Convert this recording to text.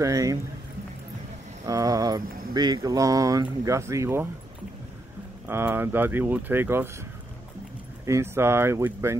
Same big long gazebo that it will take us inside with benches.